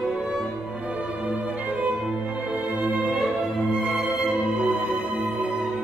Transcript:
(no speech)